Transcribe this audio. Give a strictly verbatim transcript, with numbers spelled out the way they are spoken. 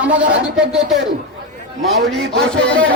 थांबा जरा, दीपक देतोय. माऊली गोटे.